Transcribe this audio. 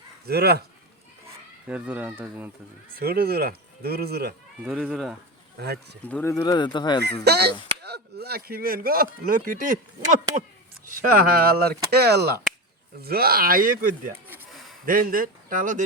জোড়া। ফের জোড়া আন্তাজি আন্তাজি। ছোট জোড়া, দূর জোড়া। দড়ি জোড়া। আচ্ছা। দড়ি জোড়া যেতে ফাইল তো। লাখি মেন গো লকিটি শালার খেলা যা আইয়ে কই দিয়া দেন দেন টালো।